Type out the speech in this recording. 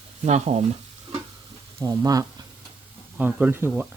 น่าหอมนะหอมมาก หอมจนหิวอะ